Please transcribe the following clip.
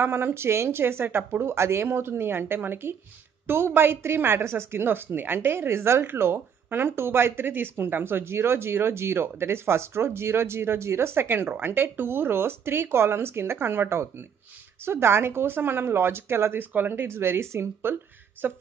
మనం చేంజ్ చేసేటప్పుడు అది ఏమవుతుంది అంటే మనకి 2 by 3 matrices కింద వస్తుంది. అంటే రిజల్ట్లో మనం 2 by 3 తీసుకుంటాం. So 0 0 0, that is first row, 0 0 0 second row, అంటే 2 రోస్ 3 కాలమ్స్ కింద కన్వర్ట్ అవుతుంది. సో దానికోసం మనం లాజిక్ ఎలా తీసుకోవాలంటే it's very simple. So